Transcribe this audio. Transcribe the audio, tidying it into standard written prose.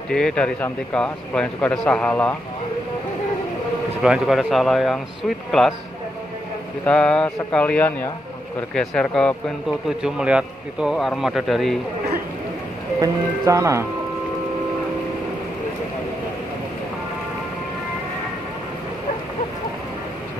D dari Santika, sebelahnya juga ada Sahala. Di sebelahnya juga ada Sahala yang sweet class. Kita sekalian ya bergeser ke pintu 7 melihat itu armada dari Kencana.